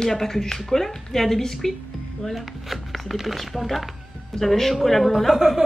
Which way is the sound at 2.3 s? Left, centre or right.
Centre.